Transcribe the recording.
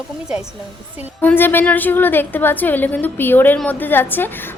এরকমই চাইছিলাম। এখন যে বেনারসিগুলো দেখতে পাচ্ছ এগুলো কিন্তু পিওরের মধ্যে যাচ্ছে।